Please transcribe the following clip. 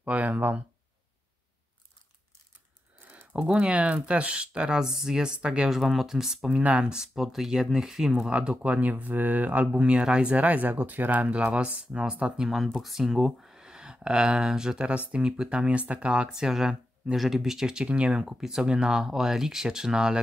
Powiem wam. Ogólnie też teraz jest, tak ja już wam o tym wspominałem, spod jednych filmów, a dokładnie w albumie Rise Rise, jak otwierałem dla was na ostatnim unboxingu, że teraz z tymi płytami jest taka akcja, że jeżeli byście chcieli, nie wiem, kupić sobie na OLX-ie czy na